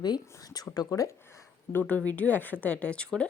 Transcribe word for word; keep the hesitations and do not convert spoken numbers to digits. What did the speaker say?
ছোট করে দুটো ভিডিও একসাথে অ্যাটাচ করে।